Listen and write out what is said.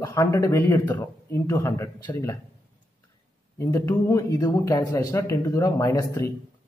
100 வெளியே எடுத்துடுறோம், இன்டூ 100, சரிங்களா? இந்த 2வும் இதுவும் கேன்சல் ஆயிடுச்சுன்னா 10 to the minus 3.